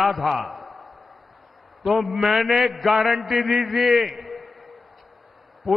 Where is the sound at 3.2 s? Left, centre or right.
Right.